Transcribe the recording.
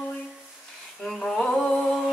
Bon.